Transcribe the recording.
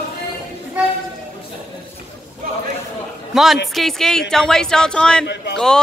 Come on, ski, ski. Don't waste all time. Go.